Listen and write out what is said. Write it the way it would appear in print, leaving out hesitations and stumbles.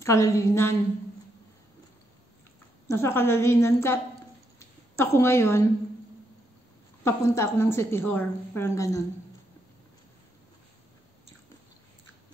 Kalalinan. Nasa Kalalinan ka. Ako ngayon, papunta ako ng Siquijor. Parang ganun.